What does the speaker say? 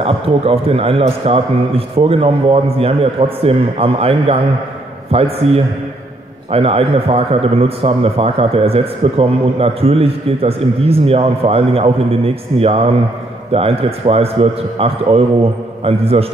Abdruck auf den Einlasskarten nicht vorgenommen worden. Sie haben ja trotzdem am Eingang, falls Sie eine eigene Fahrkarte benutzt haben, eine Fahrkarte ersetzt bekommen. Und natürlich gilt das in diesem Jahr und vor allen Dingen auch in den nächsten Jahren. Der Eintrittspreis wird 8 Euro an dieser Stelle.